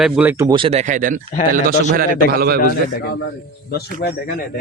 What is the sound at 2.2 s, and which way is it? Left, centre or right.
Speech, right.